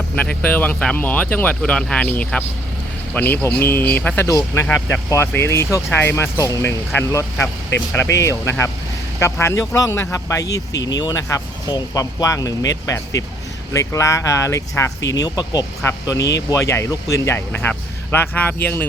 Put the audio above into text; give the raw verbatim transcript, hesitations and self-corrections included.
นาแทรกเตอร์วังสามหมอจังหวัดอุดรธานีครับ วันนี้ผมมีพัสดุนะครับ จากปอเสรีโชคชัยมาส่ง หนึ่ง คันรถครับ เต็มคาราเบลนะครับ กับผานยกร่องนะครับใบยี่สิบสี่นิ้วนะครับโครงความกว้างหนึ่งเมตรแปดสิบเหล็กลาอ่าเหล็กฉาก สี่ นิ้วประกบครับ ตัวนี้บัวใหญ่ลูกปืนใหญ่นะครับ ราคาเพียง